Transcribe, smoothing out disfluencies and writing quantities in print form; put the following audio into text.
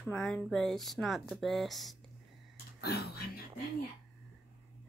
Mine, but it's not the best. Oh, I'm not done yet.